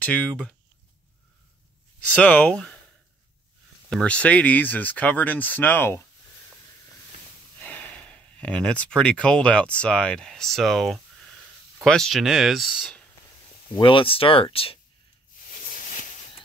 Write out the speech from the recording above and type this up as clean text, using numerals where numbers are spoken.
Tube. So, the Mercedes is covered in snow. And it's pretty cold outside. So, question is, will it start?